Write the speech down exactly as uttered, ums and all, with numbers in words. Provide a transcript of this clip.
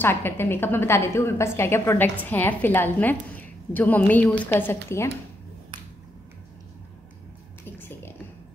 Start करते हैं makeup. मैं बता देती हूँ मेरे पास क्या क्या प्रोडक्ट्स हैं फ़िलहाल में जो मम्मी यूज़ कर सकती हैं। एक सेकेंड।